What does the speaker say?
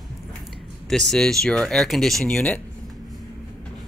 This is your air conditioning unit.